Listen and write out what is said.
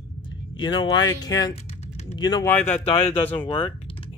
You know why it can't... You know why that diet doesn't work?